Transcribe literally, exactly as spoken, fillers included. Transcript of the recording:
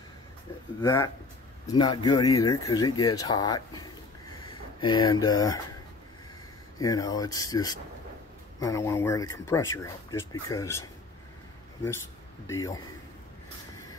That is not good either because it gets hot, and uh, you know, it's just, I don't want to wear the compressor out just because of this deal.